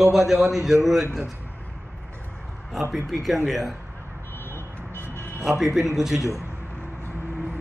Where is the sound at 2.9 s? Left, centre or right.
Centre.